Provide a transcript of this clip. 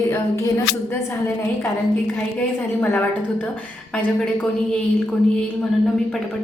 घेणंसुद्धा झालं नाही, कारण की घाईघाई झाली. मला वाटत होतं माझ्याकडे कोणी येईल, कोणी येईल, म्हणून ना मी पटपट.